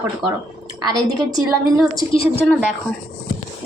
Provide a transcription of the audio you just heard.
করো। আর এইদিকে চিল্লামিল্লি হচ্ছে কিসের জন্য দেখো।